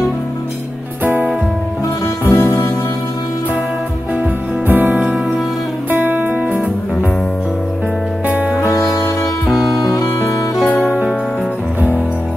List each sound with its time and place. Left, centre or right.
1.0 s music: right
2.2 s music: left
4.1 s music: right
10.7 s music: left